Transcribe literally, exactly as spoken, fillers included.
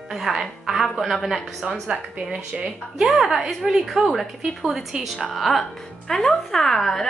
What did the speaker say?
Okay, I have got another necklace on, so that could be an issue. Yeah, that is really cool. Like if you pull the t-shirt up, I love that.